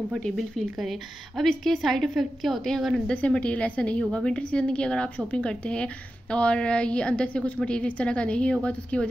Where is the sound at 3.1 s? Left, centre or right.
Left.